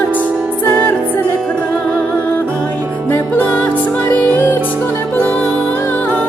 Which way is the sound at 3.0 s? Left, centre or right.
Left.